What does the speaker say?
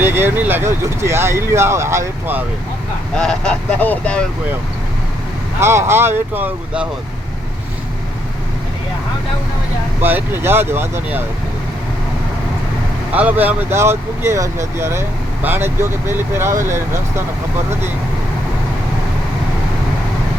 એવું નહીં લાગે, જોજે. હા, ઈલ્યો આવે, હા, વેઠો આવે. દાહોદ આવે કોઈ એમ. હા, વેઠો આવે કોઈ દાહોદ. બા એટલે જવા દે, વાંધો નહીં આવે. હાલો ભાઈ, અમે દાહોદ પૂકી આવ્યા છે અત્યારે. ભાણેજ જો કે પેલી ફેર આવેલે, રસ્તાનો ખબર નથી.